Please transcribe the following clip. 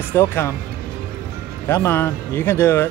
Still come. Come on, you can do it.